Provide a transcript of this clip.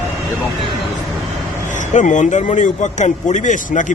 এবং ক্ষতিগ্রস্ত। মন্দারমণি উপাখ্যান পরিবেশ নাকি?